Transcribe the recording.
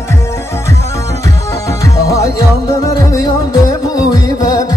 Ay yandım yandım bu.